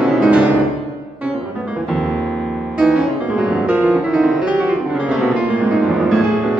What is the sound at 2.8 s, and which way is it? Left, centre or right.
Music, centre.